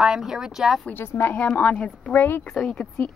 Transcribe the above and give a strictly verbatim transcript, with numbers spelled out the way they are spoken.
I'm here with Jeff. We just met him on his break so he could see